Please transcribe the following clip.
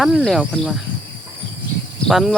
นแล้วเพิ่นว่า ฝัน